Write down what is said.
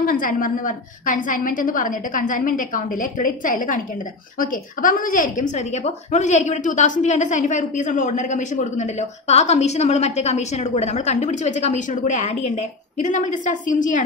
Consignment എന്ന് പറഞ്ഞിട്ട് consignment അക്കൗണ്ടിലെ ക്രെഡിറ്റ് സൈഡിൽ കാണിക്കേണ്ടത്. ഓക്കെ, അപ്പോൾ നമ്മൾ വിചാരിക്കും, ശ്രദ്ധിക്കുക, അപ്പോൾ നമ്മൾ വിചാരിക്കും ഇവിടെ ₹2375 നമ്മൾ ഓർഡിനറി കമ്മീഷൻ കൊടുക്കുന്നുണ്ടല്ലോ, അപ്പോൾ ആ കമ്മീഷൻ നമ്മൾ മറ്റേ കമ്മീഷനോട് കൂടെ, നമ്മൾ കണ്ടുപിടിച്ച് വെച്ച കമ്മീഷനോട് കൂടെ ആഡ് ചെയ്യണ്ടേ? ഇത് നമ്മൾ ജസ്റ്റ് അസ്യൂം ചെയ്യാണ്.